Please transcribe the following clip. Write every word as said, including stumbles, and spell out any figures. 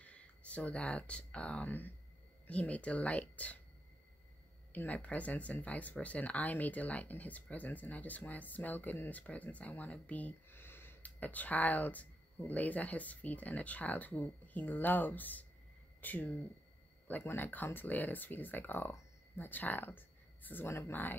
so that um, he may delight in my presence and vice versa, and I may delight in his presence. And I just want to smell good in his presence. I want to be a child who lays at his feet and a child who he loves to, like when I come to lay at his feet, he's like, oh, my child. This is one of my